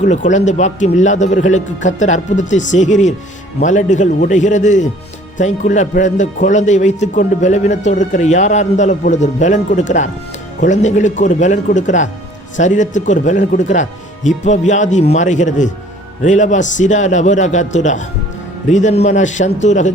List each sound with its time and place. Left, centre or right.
0.0 s speech: left